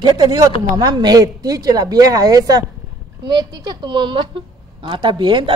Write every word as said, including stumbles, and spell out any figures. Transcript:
¿Qué te dijo tu mamá? Metiche la vieja esa. Metiche tu mamá. Ah, está bien, está.